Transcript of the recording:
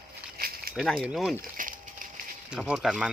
ไปนั่งอยู่นู่นข้าวโพดกัดมัน